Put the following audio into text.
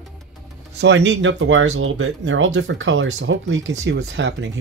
So I neatened up the wires a little bit, and they're all different colors, so hopefully you can see what's happening here.